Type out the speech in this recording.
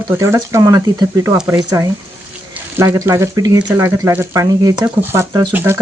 तो तेवढ्याच प्रमाणात इथं पीठ वापरायचं आहे. लागत लागत पीठ घ्यायचं, लागत लागत पाणी घ्यायचं, खूप पातळसुद्धा.